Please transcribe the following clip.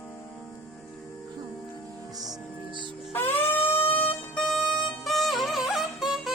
Sarveshwara.